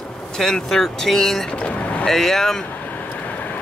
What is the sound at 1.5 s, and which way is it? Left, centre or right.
Vehicle, left.